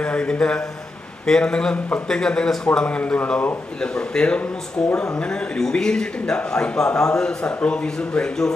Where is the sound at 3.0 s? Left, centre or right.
Left.